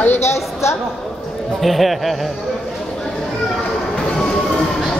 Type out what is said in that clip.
Are you guys stuck?